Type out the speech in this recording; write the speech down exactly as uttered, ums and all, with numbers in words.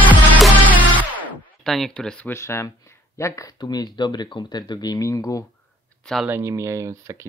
Pytanie, które słyszę: jak tu mieć dobry komputer do gamingu, wcale nie mijając taki